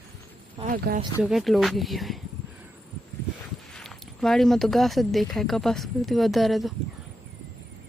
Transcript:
આ ઘાસ જો કેટલો ઉગી ગયો. વાડીમાં તો ઘાસ જ દેખાય કપાસ કરતી વધારે તો.